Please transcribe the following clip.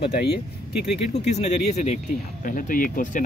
बताइए कि क्रिकेट को किस नज़रिए से देखती हैं आप? पहले तो ये क्वेश्चन।